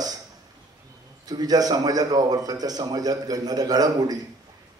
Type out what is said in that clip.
तुम्ही ज्या समाजात वावरता त्या समाजात घडणाऱ्या घडामोडी.